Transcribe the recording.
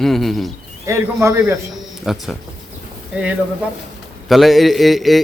হুম হুম হুম এরকম ভাবে ব্যবসা। আচ্ছা, এই হলো ব্যাপার। তাহলে।